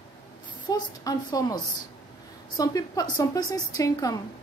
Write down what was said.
First and foremost, some persons think